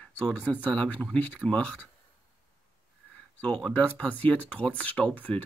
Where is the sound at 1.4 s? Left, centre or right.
Centre.